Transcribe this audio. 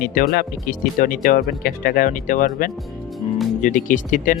নিতে হলে আপনি কিস্তিতেও নিতে পারবেন, ক্যাশ টাকায়ও নিতে পারবেন। যদি কিস্তিতে।